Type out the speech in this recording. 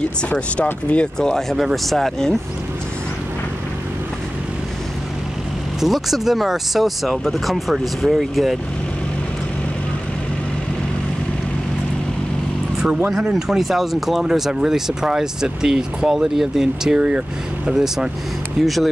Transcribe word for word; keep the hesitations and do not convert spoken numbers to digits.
Seats for a stock vehicle I have ever sat in. The looks of them are so-so, but the comfort is very good. For one hundred twenty thousand kilometers, I'm really surprised at the quality of the interior of this one. Usually